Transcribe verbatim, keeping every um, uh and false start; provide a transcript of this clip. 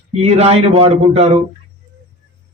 ఈ రాయిని వాడుకుంటారు.